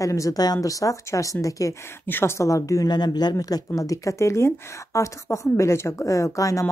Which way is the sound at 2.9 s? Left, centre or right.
Left.